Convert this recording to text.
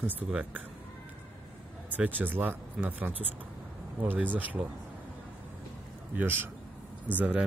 Veka. Cveće zla na francuskom. Možda izašlo još za vreme.